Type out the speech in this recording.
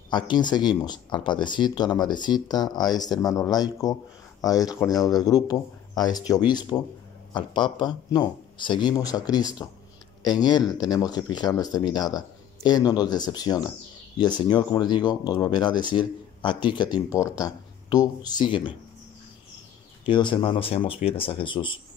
¿A quién seguimos? ¿Al padrecito, a la madrecita, a este hermano laico, a este coordinador del grupo, a este obispo, al papa? No, seguimos a Cristo. En Él tenemos que fijar nuestra mirada. Él no nos decepciona. Y el Señor, como les digo, nos volverá a decir, a ti que te importa, tú sígueme. Queridos hermanos, seamos fieles a Jesús.